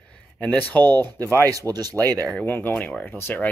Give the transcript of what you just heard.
And this whole device will just lay there. It won't go anywhere. It'll sit right